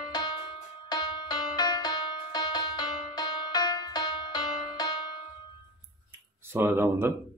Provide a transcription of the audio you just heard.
So அதுதான் வந்து.